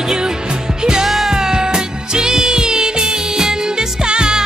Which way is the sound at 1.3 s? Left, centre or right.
Right.